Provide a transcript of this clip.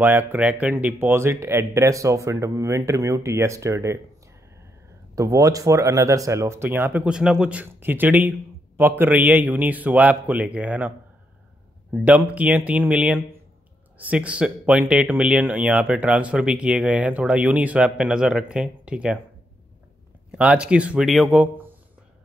Via Kraken deposit address of Wintermute yesterday. तो watch for another sell off. तो यहाँ पे कुछ ना कुछ खिचड़ी पक रही है यूनिस्वैप को लेके, है ना। डंप किए हैं 3 मिलियन, 6.8 मिलियन यहाँ पे ट्रांसफ़र भी किए गए हैं। थोड़ा यूनिस्वैप पे नज़र रखें, ठीक है। आज की इस वीडियो को।